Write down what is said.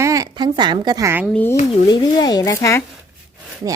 ทั้ง3กระถางนี้อยู่เรื่อยๆนะคะ